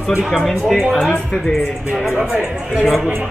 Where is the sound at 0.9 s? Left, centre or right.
Centre.